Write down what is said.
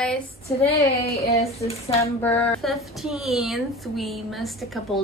Guys, today is December 15th. We missed a couple